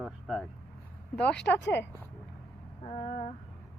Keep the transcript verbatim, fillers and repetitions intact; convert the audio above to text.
দশটায়। দশটা আছে। আহ,